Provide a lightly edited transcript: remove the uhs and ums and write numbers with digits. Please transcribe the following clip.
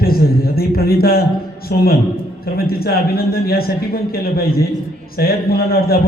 आता ही प्रणिता सोमन, खरं म्हणजे तिचं अभिनंदन यासाठी पण केलं पाहिजे. सगळ्यात मुलांना वाटतं आपण.